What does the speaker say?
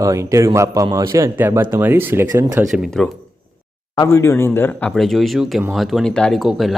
ઇન્ટરવ્યૂમાં આપવામાં આવશે અને ત્યારબાદ તમારી સિલેક્શન થશે. મિત્રો, આ વિડીયોની અંદર આપણે જોઈશું કે મહત્ત્વની તારીખો કે.